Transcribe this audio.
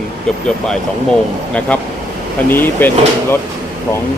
เกือบเกือบบ่าย2โมงนะครับคันนี้เป็นรถของ